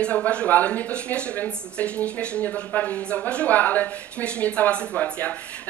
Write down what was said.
Zauważyła, ale mnie to śmieszy, więc w sensie nie śmieszy mnie to, że pani nie zauważyła, ale śmieszy mnie cała sytuacja.